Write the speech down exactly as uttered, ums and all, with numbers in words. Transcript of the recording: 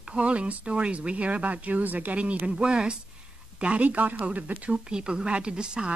Appalling stories we hear about Jews are getting even worse. Daddy got hold of the two people who had to decide.